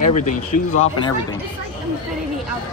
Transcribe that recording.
Everything, shoes off and everything. It's like infinity out.